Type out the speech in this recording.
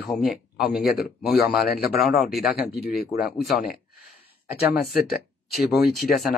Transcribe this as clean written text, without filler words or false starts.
ဟုန်မြင့်အောင်မြင်ခဲ့တယ်လို့မုံရွာမှာလည်းလက်ပံတောင်းတောင်ဒေသခံပြည်သူတွေကိုယ်တိုင်ဦးဆောင်တဲ့အကြမ်းဖက်စစ်တပ်ခြေပုံးကြီးချီတက်ဆန္ဒ